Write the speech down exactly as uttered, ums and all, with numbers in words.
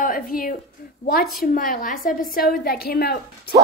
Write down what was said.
If you watched my last episode that came out